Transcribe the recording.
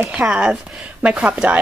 I have my Crop-A-Dile.